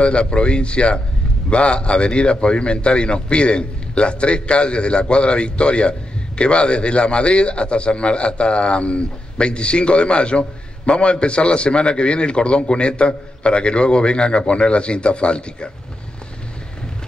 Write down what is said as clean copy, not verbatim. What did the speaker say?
De la provincia va a venir a pavimentar y nos piden las tres calles de la cuadra Victoria, que va desde la Madrid hasta 25 de mayo. Vamos a empezar la semana que viene el cordón cuneta para que luego vengan a poner la cinta asfáltica.